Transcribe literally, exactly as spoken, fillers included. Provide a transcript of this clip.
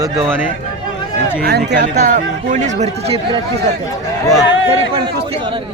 गव्हाणे यांची ही आणि ते आता निकाली कुस्ती. पोलीस भरतीची प्रॅक्टिस करतात. वा. तरी पण कुस्ती.